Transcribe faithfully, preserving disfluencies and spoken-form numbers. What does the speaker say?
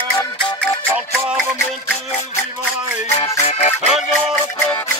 Saltava montes e vales, agora.